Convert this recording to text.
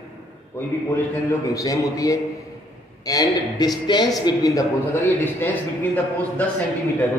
कोई भी pole strength लो, same होती है। And distance between the poles, अगर ये distance between the poles 10 centimetre।